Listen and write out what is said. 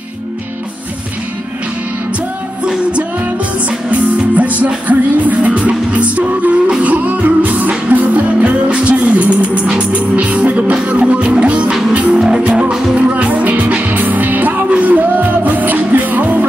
Tough with diamonds, rich like cream, stronger, harder than a black girl's jeans. Make a bad one good, make it all right. Power love will keep you home.